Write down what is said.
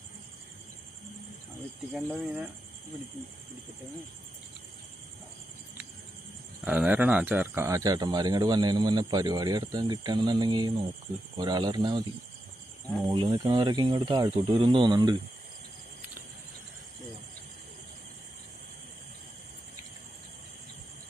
വെട്ടിക്കണ്ട മീനെ പിടിക്കട്ടെ. അത് നേരാണ്. ആ ചേട്ടന്മാരിങ്ങോട്ട് വന്നതിന് മുന്നേ പരിപാടി നടത്താൻ കിട്ടണമെന്നുണ്ടെങ്കിൽ നോക്ക്, ഒരാളെറിഞ്ഞാൽ മതി. മുകളിൽ നിൽക്കണവരൊക്കെ ഇങ്ങോട്ട് താഴത്തോട്ട് വരും തോന്നുന്നുണ്ട്.